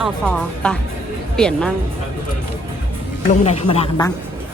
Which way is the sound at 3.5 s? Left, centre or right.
Left.